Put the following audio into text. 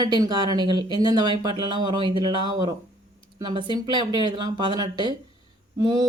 18இன் காரணிகள் எந்தெந்த வாய்ப்பாட்டிலலாம் வரும்? இதிலலாம் வரும். நம்ம சிம்பிளாக எப்படி எழுதலாம்? 18 3.